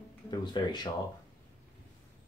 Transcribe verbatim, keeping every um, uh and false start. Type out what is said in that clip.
Feels very sharp.